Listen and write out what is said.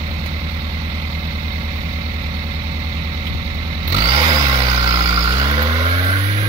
(no speech)